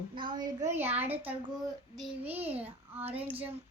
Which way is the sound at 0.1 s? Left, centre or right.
Centre.